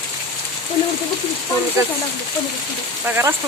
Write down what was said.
पलीकडे बघ किती पाणी साचायला लागलं पलीकडे पुढे. बघा रस्ता.